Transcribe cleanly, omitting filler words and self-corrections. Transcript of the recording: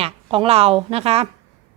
ของเรานะคะ